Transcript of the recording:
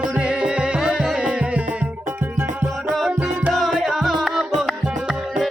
রে। দরদি দয়া বন্ধু।